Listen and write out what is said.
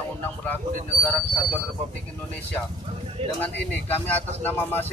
Undang-undang berlaku di Negara Kesatuan Republik Indonesia. Dengan ini kami atas nama